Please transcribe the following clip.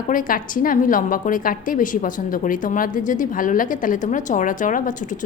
করে কাটছি না, আমি লম্বা করে কাটতেই বেশি পছন্দ করি। তোমাদের যদি ভালো লাগে তাহলে তোমরা চওড়া চওড়া বা ছোটো।